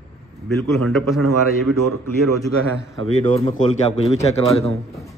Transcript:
बिल्कुल 100% हमारा ये भी डोर क्लियर हो चुका है। अब ये डोर मैं खोल के आपको ये भी चेक करवा देता हूँ।